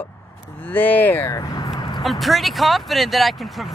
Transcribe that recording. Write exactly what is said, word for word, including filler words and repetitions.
There. I'm pretty confident that I can